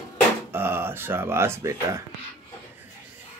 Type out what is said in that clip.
शाबाश बेटा।